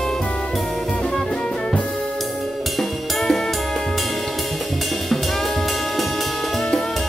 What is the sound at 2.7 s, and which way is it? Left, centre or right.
Music, centre.